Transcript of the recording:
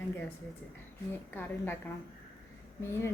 ഞാൻ ഗ്യാസ് വെച്ച് ഇനി കറി ഉണ്ടാക്കണം. മീൻ.